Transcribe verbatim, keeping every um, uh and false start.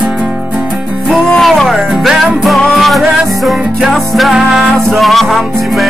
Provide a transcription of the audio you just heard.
Four, vem var det som kastade, sa han till mig.